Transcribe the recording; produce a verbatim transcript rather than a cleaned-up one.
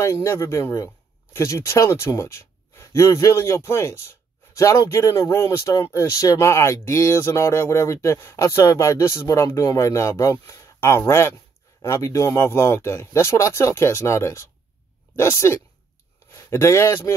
Ain't never been real. 'Cause you telling too much. You're revealing your plans. See, I don't get in the room and start and share my ideas and all that with everything. I tell everybody, this is what I'm doing right now, bro. I rap and I be doing my vlog thing. That's what I tell cats nowadays. That's it. If they ask me